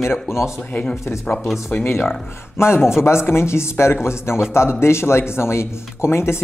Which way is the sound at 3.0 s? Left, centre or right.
Left.